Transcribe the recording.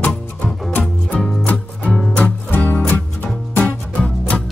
(no speech)